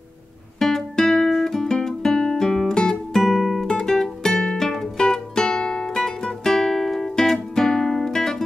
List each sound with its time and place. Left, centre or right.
0.6 s music: centre
1.3 s guitar: centre
1.8 s music: centre
3.6 s music: centre